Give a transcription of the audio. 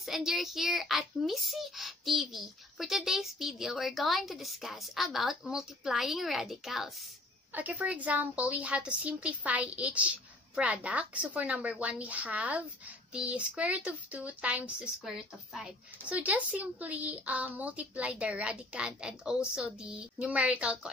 And you're here at Missy TV. For today's video, we're going to discuss about multiplying radicals. Okay, for example, we have to simplify each product. So for number 1, we have the square root of 2 times the square root of 5. So just simply multiply the radicand and also the numerical